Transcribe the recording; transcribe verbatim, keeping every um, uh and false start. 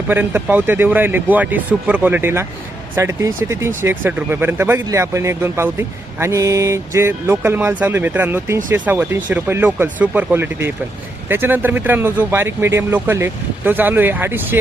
पर्यंत पावत्या देऊ राहिले गुवाहाटी सुपर क्वालिटीला साडेतीनशे ते तीनशे एकसष्ट रुपयेपर्यंत बघितले आपण एक दोन पावती. आणि जे लोकल माल चालू आहे मित्रांनो, तीनशे सव्वा तीनशे रुपये local super quality ते पण. त्याच्यानंतर मित्रांनो, जो बारीक मीडियम लोकल आहे तो चालू आहे अडीचशे.